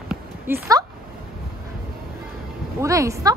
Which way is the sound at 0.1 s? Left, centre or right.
Centre.